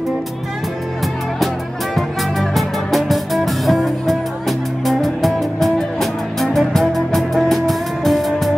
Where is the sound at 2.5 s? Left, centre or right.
Centre.